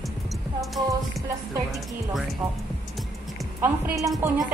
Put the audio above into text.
Tapos, plus 30 kilos po. Ang free lang po niya.